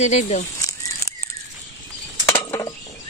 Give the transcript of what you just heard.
এটাই দাও।